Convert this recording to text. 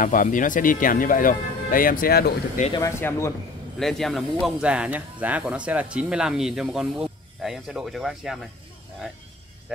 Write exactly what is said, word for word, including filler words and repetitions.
Sản phẩm thì nó sẽ đi kèm như vậy rồi. Đây em sẽ đội thực tế cho bác xem luôn. Lên cho em là mũ ông già nhá. Giá của nó sẽ là chín mươi lăm nghìn cho một con mũ. Đấy, em sẽ đội cho các bác xem này. Đấy.